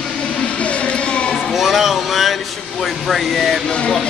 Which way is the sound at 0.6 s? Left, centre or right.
Left.